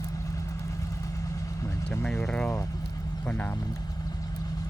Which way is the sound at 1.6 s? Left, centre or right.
Left.